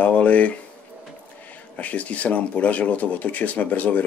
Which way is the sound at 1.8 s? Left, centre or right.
Left.